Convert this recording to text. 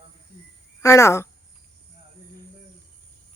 ആണോ?